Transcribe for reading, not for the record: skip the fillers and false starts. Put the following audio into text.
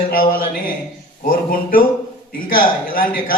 రావాలని కోరుకుంటూ ఇంకా ఇలాంటి.